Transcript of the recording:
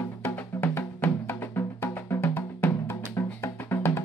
(no speech)